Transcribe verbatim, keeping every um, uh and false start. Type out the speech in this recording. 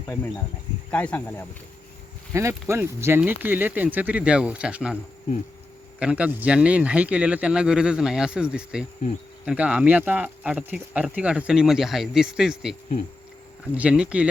रुपये मिळणार नाही. काय सांगाल याबद्दल? नाही नाही पण ज्यांनी केले त्यांचं तरी द्यावं शासनानं. हं. कारण का ज्यांनी नाही केलेलं त्यांना गरजच नाही असंच दिसतंय. हं. कारण का आम्ही आता आर्थिक आर्थिक अडचणीमध्ये आहे, दिसतंच ते. हं. ज्यांनी केले.